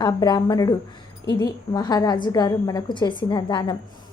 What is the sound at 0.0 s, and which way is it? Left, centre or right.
A woman's voice, centre.